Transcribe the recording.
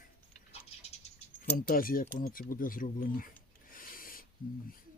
Фантазії, як воно це буде зроблено.